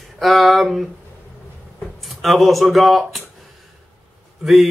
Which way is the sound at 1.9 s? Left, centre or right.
Centre.